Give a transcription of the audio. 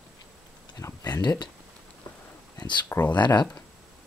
And I'll bend it and scroll that up.